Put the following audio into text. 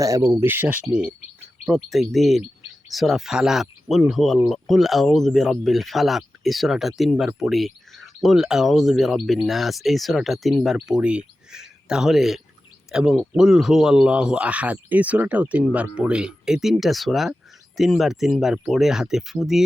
এবং বিশ্বাস নিয়ে প্রত্যেক দিন সূরা ফালাক, কুল আউযু বিরাব্বিল ফালাক, এই সূরাটা তিনবার পড়ি, কুল আউযু বিরাব্বিন নাস, এই সূরাটা তিনবার পড়ি, তাহলে এবং কুল হুয়াল্লাহু আহাদ, এই সূরাটাও তিনবার পড়ে, এই তিনটা সূরা তিনবার তিনবার পড়ে হাতে ফু দিয়ে।